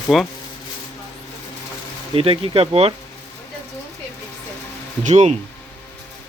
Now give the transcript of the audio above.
এটা কি কাপড়? ওইটা জুম ফেব্রিক্সের। জুম।